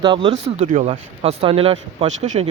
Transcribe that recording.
Tedavları sürdürüyorlar. Hastaneler başka çünkü.